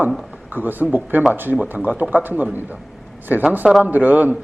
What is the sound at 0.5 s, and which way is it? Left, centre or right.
A man's voice, right.